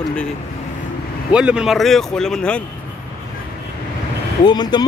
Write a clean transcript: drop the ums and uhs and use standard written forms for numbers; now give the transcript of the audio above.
ولا من المريخ ولا من الهند ومن.